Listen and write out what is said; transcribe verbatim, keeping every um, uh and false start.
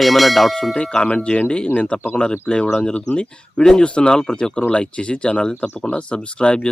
ఏమైనా డౌట్స్ ఉంటే కామెంట్ చేయండి, నేను తప్పకుండా రిప్లై ఇవ్వడం జరుగుతుంది. వీడియోని చూస్తున్న వాళ్ళు ప్రతి ఒక్కరూ లైక్ చేసి ఛానల్ని తప్పకుండా సబ్స్క్రైబ్.